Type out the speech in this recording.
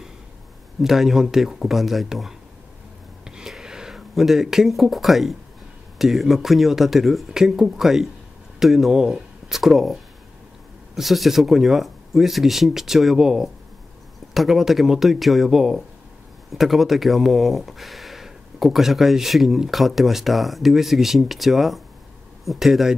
大日本帝国万歳と。で、建国会っていう、国を建てる建国会というのを作ろう。そしてそこには上杉慎吉を呼ぼう、高畠素之を呼ぼう。高畠はもう国家社会主義に変わってました。で、上杉慎吉は帝大。